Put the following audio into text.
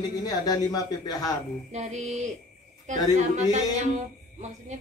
Ini ada 5 PPH, Bu. Dari Dari UIM yang maksudnya.